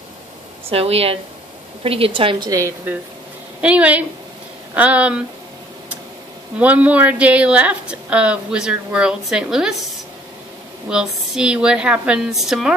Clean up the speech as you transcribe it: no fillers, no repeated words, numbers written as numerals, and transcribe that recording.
So we had a pretty good time today at the booth. Anyway, one more day left of Wizard World St. Louis. We'll see what happens tomorrow.